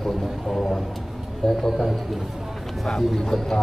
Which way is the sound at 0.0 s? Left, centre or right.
Centre.